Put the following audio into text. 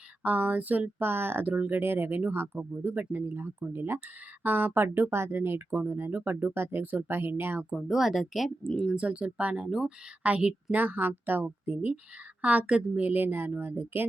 ಸ್ವಲ್ಪ ಅದರೊಳಗಡೆ ರವೆನೂ ಹಾಕೋಬೋದು, ಬಟ್ ನಾನಿಲ್ಲಿ ಹಾಕ್ಕೊಂಡಿಲ್ಲ. ಪಡ್ಡು ಪಾತ್ರೆನ ಇಟ್ಕೊಂಡು ನಾನು ಪಡ್ಡು ಪಾತ್ರೆಗೆ ಸ್ವಲ್ಪ ಎಣ್ಣೆ ಹಾಕ್ಕೊಂಡು ಅದಕ್ಕೆ ಸ್ವಲ್ಪ ಸ್ವಲ್ಪ ನಾನು ಆ ಹಿಟ್ಟನ್ನ ಹಾಕ್ತಾ ಹೋಗ್ತೀನಿ. ಹಾಕಿದ ಮೇಲೆ ನಾನು ಅದಕ್ಕೆ.